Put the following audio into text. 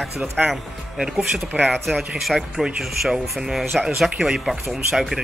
Dat aan. De koffiezetapparaten had je geen suikerklontjes of zo, of een zakje waar je pakte om suiker.